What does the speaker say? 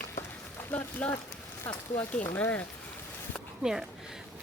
เลิศเลิศปรับตัวเก่งมาก เนี่ย